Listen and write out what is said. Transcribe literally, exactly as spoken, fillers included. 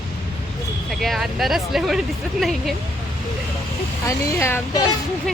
सगळ्या अंधार असल्यामुळे दिसत नाहीये. आणि ह्या आमच्या.